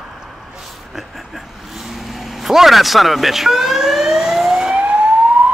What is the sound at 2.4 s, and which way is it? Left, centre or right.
Siren, centre.